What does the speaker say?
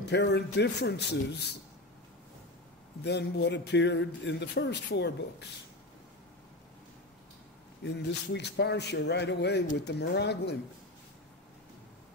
Apparent differences than what appeared in the first four books. In this week's Parsha, right away with the Meraglim.